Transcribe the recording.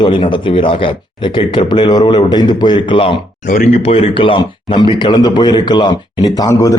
வழி நடத்துவீராக. இதை கேட்கிற பிள்ளைகள் ஒருவேளை உடைந்து போயிருக்கலாம், நொறுங்கி போயிருக்கலாம், நம்பி கலந்து போயிருக்கலாம். இனி தாங்குவதற்கு